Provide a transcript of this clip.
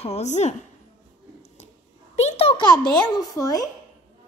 Rosa? Pintou o cabelo, foi?